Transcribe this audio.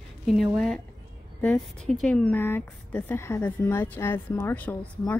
You know what? This TJMaxx doesn't have as much as Marshall's.